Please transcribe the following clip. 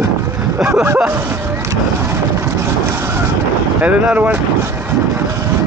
And another one.